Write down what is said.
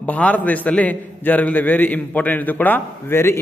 ಭಾರತ ದೇಶದಲ್ಲಿ ಜರುಗಲಿದೆ. Very important, ಇದು ಕೂಡ ವೆರಿ.